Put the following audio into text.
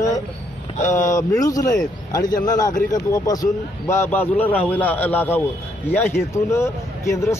मिळूच नयेत आणि त्यांना नागरिकत्वापासून बाजूला राहावे लागावं या हेतूनं केंद्र.